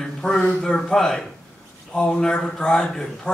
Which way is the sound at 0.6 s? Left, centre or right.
Centre.